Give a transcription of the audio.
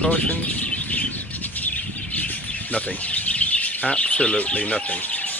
Precautions. Nothing. Absolutely nothing.